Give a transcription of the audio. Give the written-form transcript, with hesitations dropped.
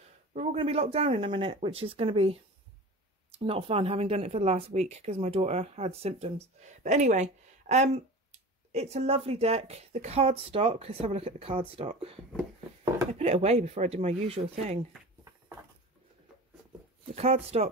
We're all going to be locked down in a minute, which is going to be not fun, having done it for the last week because my daughter had symptoms. But anyway, it's a lovely deck. The cardstock, let's have a look at the cardstock. I put it away before I did my usual thing. The cardstock